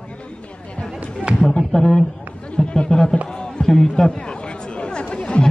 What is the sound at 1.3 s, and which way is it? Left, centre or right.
A man's voice, centre.